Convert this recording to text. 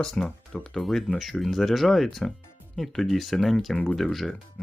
Тобто видно, що він заряджається, і тоді синеньким буде вже.